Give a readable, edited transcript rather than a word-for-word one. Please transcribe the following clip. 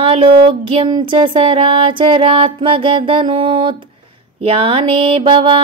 ఆలోగ్యం చ సరాచరాత్మగదనోత్ యానే.